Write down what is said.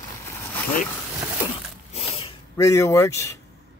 Okay. Radio works.